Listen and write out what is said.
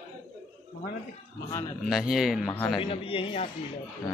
महानदी? नहीं, महानदी। अभी यहीं आके मिला।